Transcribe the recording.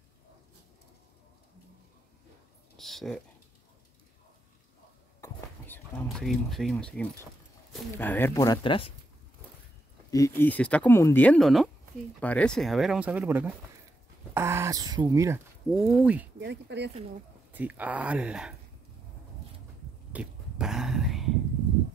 Sí. Vamos, seguimos, seguimos, seguimos. A ver, por atrás. Y se está como hundiendo, ¿no? Sí. Parece. A ver, vamos a verlo por acá. Ah, su, mira. Uy. Ya de aquí para allá se no. Sí, ala. Qué padre.